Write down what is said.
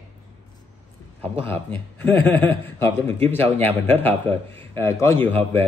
Không có hộp nha. Hộp cho mình kiếm sau, nhà mình hết hộp rồi. Có nhiều hộp về.